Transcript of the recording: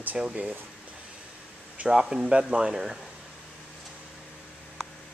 Tailgate. Drop-in bed liner.